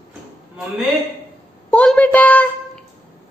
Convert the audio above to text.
Mummy. બોલ બેટા.